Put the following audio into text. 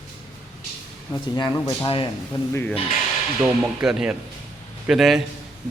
เราสิย่างลงไปไทยอั่นเพิ่นเลื่อนโดมหมองเกิดเหตุ เป็นไง?